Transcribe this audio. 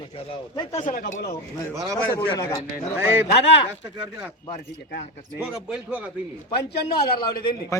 नाही, तसं नका बोला हो. बरोबर. तसं बोलू नका. दादा. जास्त कर ना. बरं, ठीक आहे, काय हरकत नाही. ठोका बैल, ठोका तुम्ही. 95,000 लावले त्यांनी.